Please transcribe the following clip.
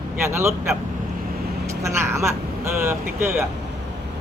อย่างกับรถแบบ สนามอ่ะ เออสติ๊กเกอร์อ่ะ